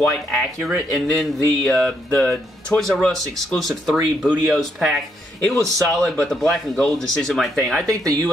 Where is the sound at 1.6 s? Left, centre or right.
Centre.